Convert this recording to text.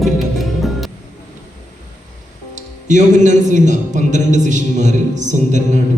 യോഹന്നാൻ ശ്ലീഹ 12 ശിഷ്യന്മാരിൽ സുന്ദരനായിട്ടുള്ള.